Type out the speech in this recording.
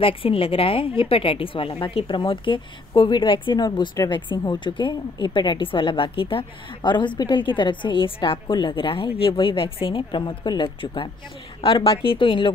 Vaccine लग रहा है हेपेटाइटिस वाला। बाकी प्रमोद के कोविड वैक्सीन और बूस्टर वैक्सीन हो चुके, हेपेटाइटिस वाला बाकी था और हॉस्पिटल की तरफ से ये स्टाफ को लग रहा है। ये वही वैक्सीन है, प्रमोद को लग चुका है। और बाकी तो इन लोगों।